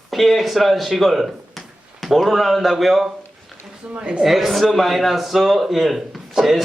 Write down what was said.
px라는 식을 뭐로 나눈다고요? x-1.